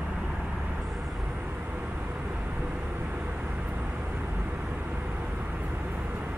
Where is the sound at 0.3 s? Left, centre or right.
Centre.